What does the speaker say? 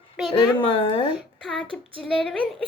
Benim Irmak'ın takipçilerimin.